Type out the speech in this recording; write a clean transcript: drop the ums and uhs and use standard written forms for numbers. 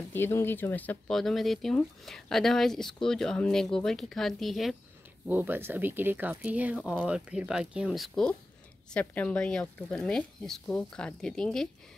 दे दूँगी जो मैं सब पौधों में देती हूँ। अदरवाइज़ इसको जो हमने गोबर की खाद दी है वो बस अभी के लिए काफ़ी है, और फिर बाकी हम इसको सितंबर या अक्टूबर में इसको खाद दे देंगे।